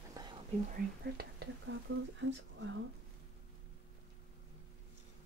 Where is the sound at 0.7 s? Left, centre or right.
Right.